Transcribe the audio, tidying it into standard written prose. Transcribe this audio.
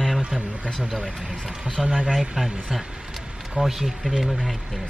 前も多分昔の動画やったけどさ、細長いパンでさ、コーヒークリームが入ってる。